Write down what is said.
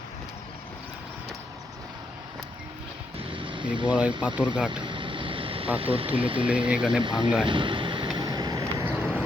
এই বড়াইল পাথর ঘাট, পাথর তুলে তুলে এখানে ভাঙ্গায়।